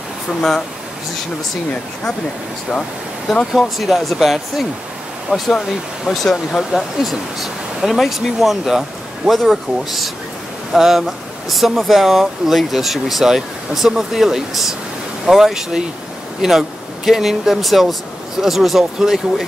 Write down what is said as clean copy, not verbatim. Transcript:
from a position of a senior cabinet minister, then I can't see that as a bad thing. I certainly, most certainly hope that isn't. And it makes me wonder whether, of course, some of our leaders, should we say, and some of the elites are actually, you know, getting in themselves as a result of political